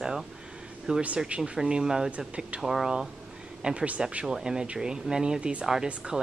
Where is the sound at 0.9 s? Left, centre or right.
Centre.